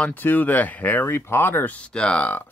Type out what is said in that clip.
On to the Harry Potter stuff.